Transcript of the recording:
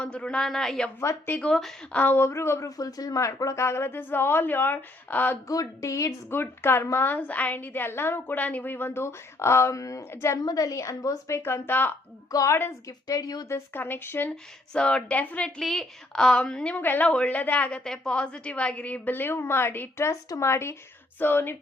ಒಂದು ಋಣನ ಯಾವತ್ತಿಗೂ ಒಬ್ರಿಗೊಬ್ರು fulfil ಮಾಡ್ಕೊಳಕ್ಕಾಗಲ್ಲ. This all your good deeds, good karmas, and ಇದೆಲ್ಲನೂ ಕೂಡ ನೀವು ಈ ಒಂದು ಜನ್ಮದಲ್ಲಿ ಅನುಭವಿಸ್ಬೇಕಂತ God has gifted you this connection. So definitely ನಿಮಗೆಲ್ಲ ಒಳ್ಳೆಯದೇ ಆಗುತ್ತೆ. ಪಾಸಿಟಿವ್ ಆಗಿರಿ, ಬಿಲೀವ್ ಮಾಡಿ, ಟ್ರಸ್ಟ್ ಮಾಡಿ. ಸೊ ನೀವು.